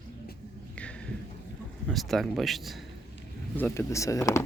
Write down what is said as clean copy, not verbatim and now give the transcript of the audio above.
Ось так, бачите. За 50 гривень.